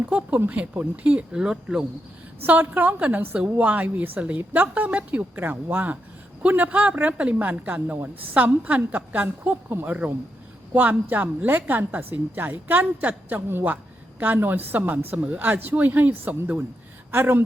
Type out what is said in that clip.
ควบคุมเหตุผลที่ลดลง สอดคล้องกับหนังสือ Why We Sleep ดรแมทธิวกล่าวว่า คุณภาพและปริมาณการนอนสัมพันธ์กับการควบคุมอารมณ์ ความจำและการตัดสินใจ การจัดจังหวะ การนอนสม่ำเสมออาจช่วยให้สมดุล อารมณ์